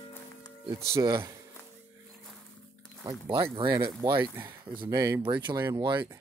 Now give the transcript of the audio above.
It's like black granite white is the name, Rachel Ann White.